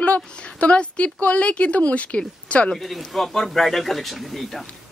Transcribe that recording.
তোমরা স্কিপ করলেই কিন্তু মুশকিল। চলো, এটা দেখুন proper bridal collection দিদি এটা।